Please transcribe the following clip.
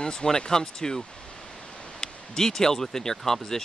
When it comes to details within your composition,